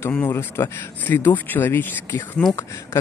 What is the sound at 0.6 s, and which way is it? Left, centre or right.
Speech, left.